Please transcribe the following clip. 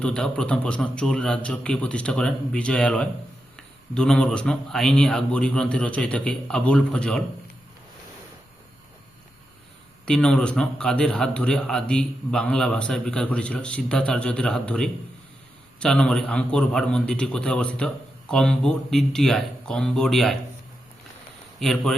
দাও। প্রথম প্রশ্ন, চোল রাজ্য কে প্রতিষ্ঠা করেন? বিজয়ালয়। 2 নম্বর প্রশ্ন, আইনি আকবরী গ্রন্থের রচয়িতাকে? আবুল ফজল। 3 নম্বর প্রশ্ন, কাদের হাত ধরে আদি বাংলা ভাষার বিকাশ ঘটেছিল? সিদ্ধাচার্যদের হাত ধরে। 4 নম্বরে, আঙ্কোর ভাট মন্দিরটি কোথায় অবস্থিত? কম্বোডিয়ায়। এরপরে।